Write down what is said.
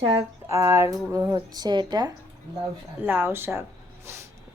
শাক আর হচ্ছে এটা লাউ শাক।